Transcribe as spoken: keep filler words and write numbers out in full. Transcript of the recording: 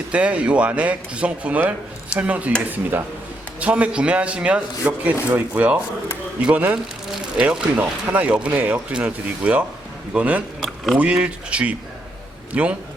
때 요 안에 구성품을 설명드리겠습니다. 처음에 구매하시면 이렇게 들어있고요. 이거는 에어클리너, 하나 여분의 에어클리너 드리고요. 이거는 오일 주입용.